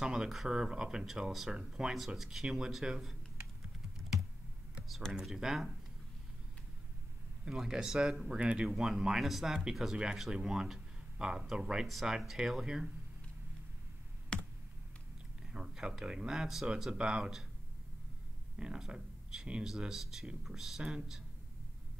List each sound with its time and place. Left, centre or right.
0.0 s speech: centre
5.2 s speech: centre
7.4 s speech: centre
14.3 s computer keyboard: centre
15.4 s speech: centre
18.6 s speech: centre